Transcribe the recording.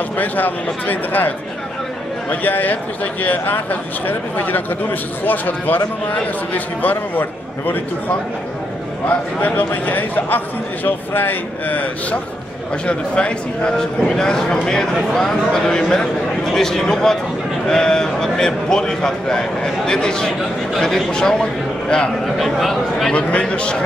Als mens halen er maar 20 uit. Wat jij hebt is dat je aangaat die scherp is. Wat je dan gaat doen is het glas wat warmer maken. Als de whisky warmer wordt, dan wordt hij toegankelijk. Maar ik ben het wel met je eens, de 18 is al vrij zacht. Als je naar de 15 gaat, is een combinatie van meerdere vaten, waardoor je merkt dat de whisky nog wat meer body gaat krijgen. En dit is, vind ik persoonlijk, ja, wat minder scherp.